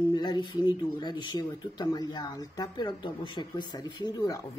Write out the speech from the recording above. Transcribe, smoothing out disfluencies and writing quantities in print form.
La rifinitura, dicevo, è tutta maglia alta, però dopo c'è questa rifinitura.